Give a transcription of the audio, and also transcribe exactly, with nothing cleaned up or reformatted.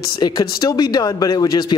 It could still be done, but it would just be